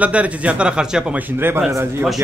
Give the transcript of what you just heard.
مطلب دا چې زیاتره خرچه په ماشینرۍ باندې راځي.